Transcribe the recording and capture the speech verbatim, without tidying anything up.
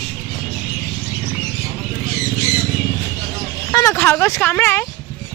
আমার খরগোশ কামড়ায়।